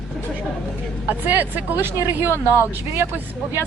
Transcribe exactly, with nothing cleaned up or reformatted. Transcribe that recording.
А це, це колишній регіонал, чи він якось пов'язаний?